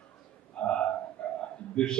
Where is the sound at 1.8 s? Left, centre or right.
Centre.